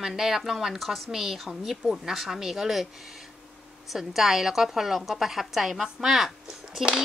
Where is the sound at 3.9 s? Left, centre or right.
Centre.